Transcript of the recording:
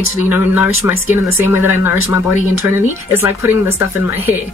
To, you know, nourish my skin in the same way that I nourish my body internally. It's like putting the stuff in my hair.